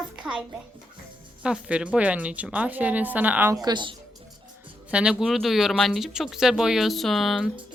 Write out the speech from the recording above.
Kalbi. Aferin boya anneciğim. Aferin sana, alkış. Sana gurur duyuyorum anneciğim. Çok güzel boyuyorsun.